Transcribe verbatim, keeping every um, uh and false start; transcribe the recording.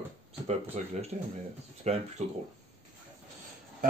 C'est pas pour ça que je l'ai acheté, mais c'est quand même plutôt drôle.